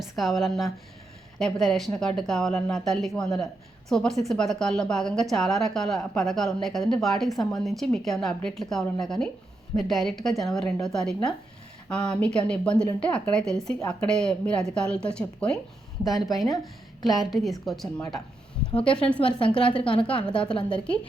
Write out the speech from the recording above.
కావాలన్నా, లేకపోతే ration card కావాలన్నా, తల్లికి వందన, సూపర్ 6 పథకాల్లో భాగంగా చాలా రకాల పథకాలు ఉన్నాయి కదండి. వాటికి సంబంధించి మీకు ఏమైనా అప్డేట్లు కావాలన్నా కానీ మీరు డైరెక్ట్గా జనవరి 2వ తారీఖున మీకు ఏమైనా ఇబ్బందులు ఉంటే అక్కడే తెలిసి అక్కడే మీరు అధికారులతో చెప్పుకొని దానిపైన క్లారిటీ తీసుకోవచ్చు అనమాట. ఓకే ఫ్రెండ్స్, మరి సంక్రాంతి కనుక అన్నదాతలందరికీ.